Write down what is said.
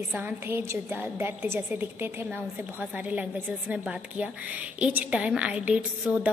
किसान थे जो दैत्य जैसे दिखते थे। मैं उनसे बहुत सारे लैंग्वेजेस में बात किया। Each time I did so, the